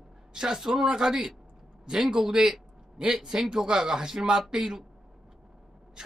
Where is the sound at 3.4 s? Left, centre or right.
Centre.